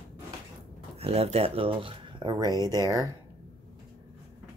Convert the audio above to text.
I love that little array there.